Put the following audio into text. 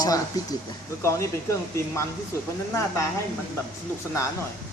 ชาพิจิตร มือกลองนี่เป็นเครื่องดนตรีมันที่สุดเพราะฉะนั้นหน้าตาให้มันแบบสนุกสนานหน่อย